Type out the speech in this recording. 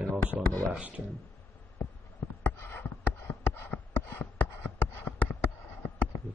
And also on the last term.